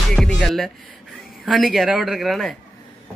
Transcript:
एक नहीं गल है, हाँ नहीं कह रहा ऑर्डर कराना है।